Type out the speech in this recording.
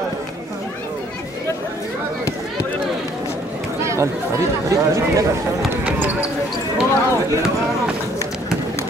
Dale, ahorita, ahorita, ahorita.